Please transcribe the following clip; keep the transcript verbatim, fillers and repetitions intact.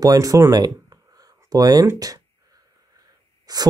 Point four nine point.